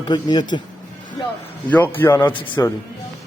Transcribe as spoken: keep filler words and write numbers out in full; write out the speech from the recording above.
Pek niyeti. Yok. Yok yani, açık söyleyeyim.